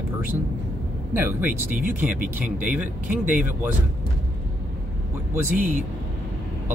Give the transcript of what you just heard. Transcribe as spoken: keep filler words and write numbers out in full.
Person? No, wait, Steve, you can't be King David. King David wasn't... Was he